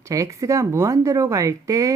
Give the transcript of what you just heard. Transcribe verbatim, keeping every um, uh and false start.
자, x가 무한대로 갈 때.